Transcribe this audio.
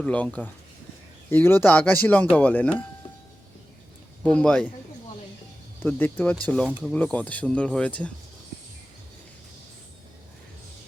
লঙ্কা, এগুলো তো আকাশি লঙ্কা বলে না, বোম্বাই। তো দেখতে পাচ্ছ লঙ্কাগুলো কত সুন্দর হয়েছে।